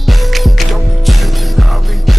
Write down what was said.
Don't be tripping, I be.